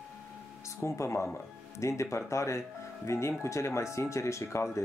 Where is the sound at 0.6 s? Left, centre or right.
Left.